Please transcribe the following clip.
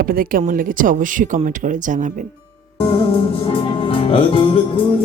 আপনাদের কেমন লেগেছে অবশ্যই কমেন্ট করে জানাবেন। আদর করে।